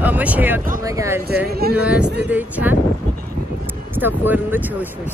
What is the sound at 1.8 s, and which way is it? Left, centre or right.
Speech, centre.